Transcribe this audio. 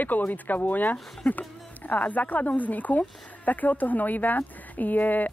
Ekologická vôňa. A základom vzniku takéhoto hnojiva je